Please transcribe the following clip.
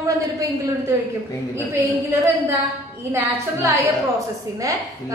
നമ്മൾ എന്തൊരു pain killer എടുത്ത് കഴിക്കും. ഈ പെയിൻ കില്ലർ എന്താ, ഈ നാച്ചുറൽ ആയ പ്രോസസ്സിനെ.